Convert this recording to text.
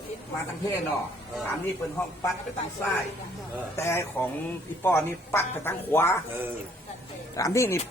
มาตังเพเนาะ อันนี้เปิ้นฮ้องปัดไปตางซ้าย แต่ของอี่ป้อนี่ปัดไปตางขวา อันนี้นี่